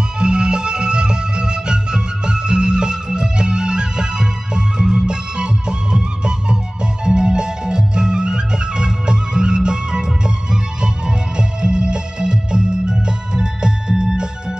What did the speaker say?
(no speech)